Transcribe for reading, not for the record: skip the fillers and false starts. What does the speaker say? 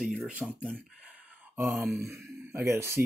Seed or something. I got a C.